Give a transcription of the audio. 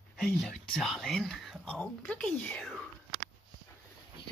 Hello, darling. Oh, look at you.